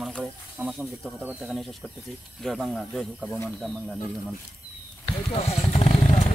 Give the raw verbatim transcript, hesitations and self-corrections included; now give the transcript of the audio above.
করে আমার সংক্ষিপ্ত কথাবার্তা এখানে শেষ করতেছি। জয় বাংলা, জয় হোক আবহমান গ্রাম বাংলা নির্মাণ।